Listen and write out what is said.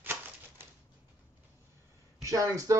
Shining Star.